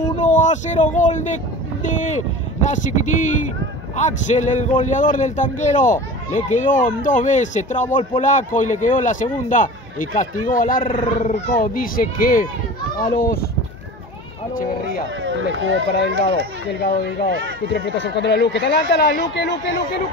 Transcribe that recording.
1-0, gol de Nasikití. Axel, el goleador del tanguero, le quedó dos veces, trabó el polaco y le quedó la segunda y castigó al arco. Dice que a los Echeverría, el escudo para Delgado, Delgado, Delgado, que tiene pelotazo buscando la Luque, adelanta la Luque, Luque, Luque, Luque.